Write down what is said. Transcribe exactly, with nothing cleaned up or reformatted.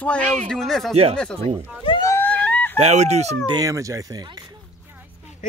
Why I was doing this. I was Yeah. doing this. I was like, Ooh. That would do some damage, I think.